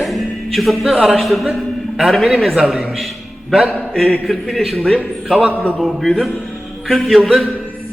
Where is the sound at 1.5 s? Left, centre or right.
Centre.